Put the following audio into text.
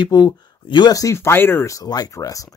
UFC fighters liked wrestling.